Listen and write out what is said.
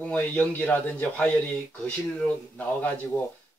연기라든지 화열이 거실로 나와가지고.